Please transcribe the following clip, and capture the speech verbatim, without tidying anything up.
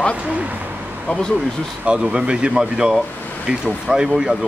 Aber so ist es. Also wenn wir hier mal wieder Richtung Freiburg, also